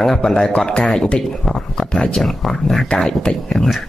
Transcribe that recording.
ប៉ុន្តែគាត់កាចបន្តិច គាត់ថាអញ្ចឹងណា កាចបន្តិចហ្នឹងណា។